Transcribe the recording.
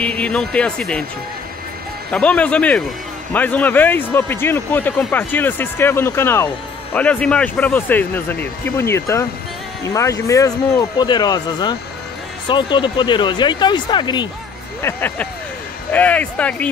E não ter acidente. Tá bom, meus amigos? Mais uma vez, vou pedindo, curta, compartilha, se inscreva no canal. Olha as imagens para vocês, meus amigos. Que bonita, hein? Imagens mesmo poderosas, hein? Só o Todo Poderoso. E aí tá o Instagram. É, Instagram.